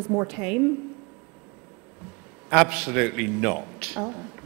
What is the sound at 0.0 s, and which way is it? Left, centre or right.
Speech, centre.